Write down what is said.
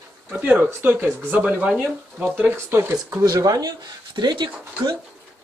Во-первых, стойкость к заболеваниям, во-вторых, стойкость к выживанию, в-третьих, к